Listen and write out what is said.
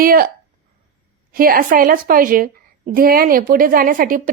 हे असायलाच पाहिजे. ध्येयाने पुढे जाण्यासाठी.